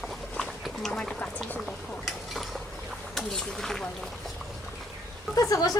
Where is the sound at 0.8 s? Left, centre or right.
Centre.